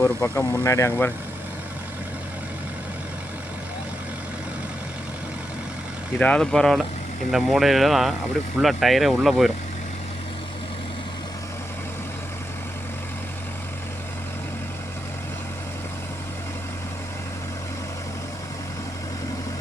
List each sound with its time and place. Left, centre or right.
0.0 s speech: left
6.1 s speech: centre
7.3 s speech: centre